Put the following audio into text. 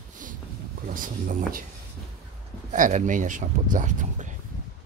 Akkor azt mondom, hogy eredményes napot zártunk.